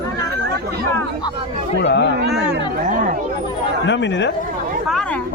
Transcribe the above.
கூடா? என்ன மீன் இது? பாறை.